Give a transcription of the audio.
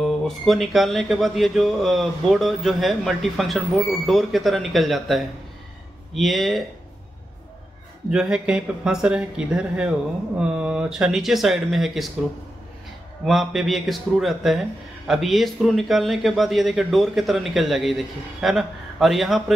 उसको निकालने के बाद ये जो बोर्ड जो है multi function board, वो डोर के तरह निकल जाता है। ये जो है कहीं पे फंस रहा है, किधर है वो, अच्छा नीचे साइड में है एक स्क्रू, वहाँ पे भी एक स्क्रू रहता है। अब ये स्क्रू निकालने के बाद ये देखिए डोर के तरह निकल जाएगा, ये देखिए, है ना। और यहाँ पर।